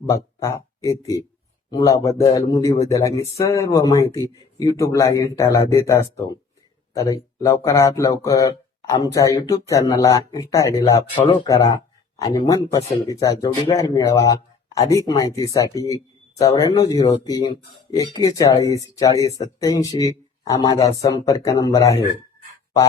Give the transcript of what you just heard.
बघता येतील. मुलाबद्दल, मुलीबद्दल आम्ही सर्व माहिती यूट्यूबला, इंस्टाला देत असतो. तर लवकरात लवकर आमच्या यूट्यूब चॅनलला, इंस्टा आयडीला फॉलो करा आणि मनपसंतीचा जोडीदार मिळवा. अधिक माहितीसाठी 9403414087 हा माझा संपर्क नंबर आहे.